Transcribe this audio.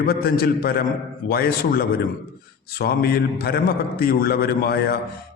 75-ൽ പരം വയസ്സുള്ളവരും സ്വാമിയിൽ പരമഭക്തിയുള്ളവരുമായ.